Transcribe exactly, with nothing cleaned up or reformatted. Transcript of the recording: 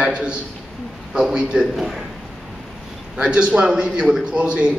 Matches, but we didn't. And I just want to leave you with a closing.